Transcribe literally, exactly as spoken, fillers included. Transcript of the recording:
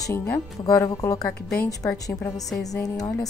Agora eu vou colocar aqui bem de pertinho pra vocês verem, olha.